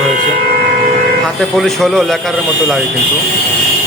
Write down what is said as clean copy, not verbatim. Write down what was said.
হয়েছে। হাতে পলিশ হলেও লেকারের মতো লাগে কিন্তু।